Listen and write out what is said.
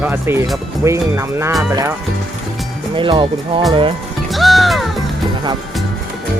ก็อาซีครับวิ่งนำหน้าไปแล้ว ไม่รอคุณพ่อเลย นะครับ โอ้